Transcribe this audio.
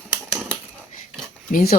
민서.